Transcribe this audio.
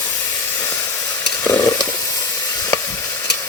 (no speech)